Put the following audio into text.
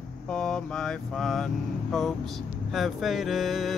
All my fond hopes have faded.